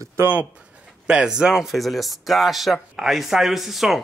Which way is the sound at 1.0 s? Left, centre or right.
Centre.